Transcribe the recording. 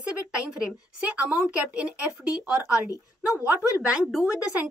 Specific time frame, say amount kept in FD or RD. Now what will bank do with the